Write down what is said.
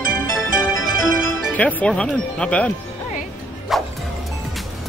Okay, 400, not bad. All right.